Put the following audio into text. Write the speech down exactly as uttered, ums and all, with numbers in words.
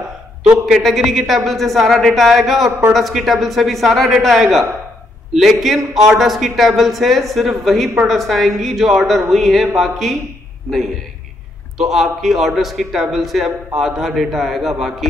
तो कैटेगरी की टेबल से सारा डेटा आएगा और प्रोडक्ट्स की टेबल से भी सारा डेटा आएगा, लेकिन ऑर्डर्स की टेबल से सिर्फ वही प्रोडक्ट्स आएंगी जो ऑर्डर हुई हैं, बाकी नहीं आएंगी। तो आपकी ऑर्डर्स की टेबल से अब आधा डेटा आएगा, बाकी।